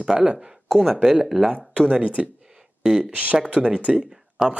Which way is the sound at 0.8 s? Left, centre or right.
Centre.